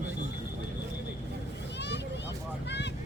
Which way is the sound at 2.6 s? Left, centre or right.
Left.